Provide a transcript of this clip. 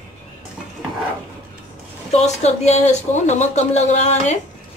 Toss कर दिया है इसको, नमक कम लग रहा है।